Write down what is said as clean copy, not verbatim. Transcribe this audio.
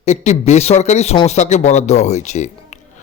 একটি বেসরকারি সংস্থাকে বরাদ দেওয়া হয়েছে।